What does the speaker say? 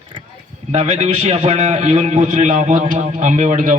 10व्या दिवशी आपण येऊन पोहोचलेलो आहोत आंबेवडगाव.